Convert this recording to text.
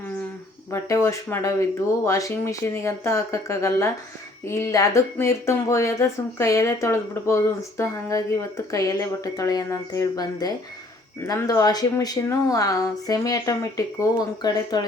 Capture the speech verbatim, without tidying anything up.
ಬಟ್ಟೆ wash ಮಾಡೋವಿದ್ವು. Washing ಮಿಷಿನಿಗಂತೂ ಹಾಕೋಕ್ಕಾಗಲ್ಲ, ಇಲ್ಲಿ ಅದಕ್ಕೆ ನೀರು ತುಂಬ ಒಯ್ಯೋದು ಸುಮ್ಮ ಕೈಯಲ್ಲೇ ತೊಳೆದು ಬಿಡ್ಬೋದು ಅನಿಸ್ತು. ಹಾಗಾಗಿ ಇವತ್ತು ಕೈಯಲ್ಲೇ ಬಟ್ಟೆ ತೊಳೆಯೋಣ ಅಂತ ಹೇಳಿ ಬಂದೆ. ನಮ್ಮದು washing machine semi automatic, ಒಂದು ಕಡೆ ತೊಳೆ.